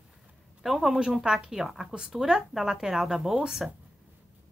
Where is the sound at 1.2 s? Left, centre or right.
Centre.